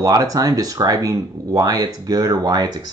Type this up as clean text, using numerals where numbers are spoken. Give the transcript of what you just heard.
Lot of time describing why it's good or why it's